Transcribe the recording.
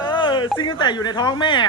ซิ่งตั้งแต่อยู่ในท้องแม่